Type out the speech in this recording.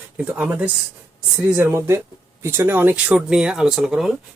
কিন্তু আমাদের সিরিজের মধ্যে পিছনে অনেক শুড নিয়ে আলোচনা করা হলো।